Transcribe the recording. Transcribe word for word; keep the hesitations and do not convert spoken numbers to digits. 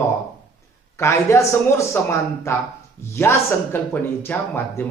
कायद्यासमोर समानता या संकल्पनेच्या माध्यमातून.